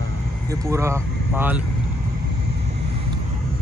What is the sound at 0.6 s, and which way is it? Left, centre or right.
Speech, centre.